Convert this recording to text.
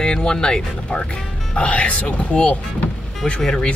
Staying one night in the park. Oh, that's so cool. Wish we had a reason.